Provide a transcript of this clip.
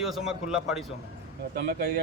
દિવસોમાં ખુલ્લા પાડીશું અમે. તમે કહી રહ્યા.